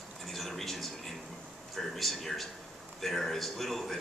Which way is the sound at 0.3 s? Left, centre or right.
Centre.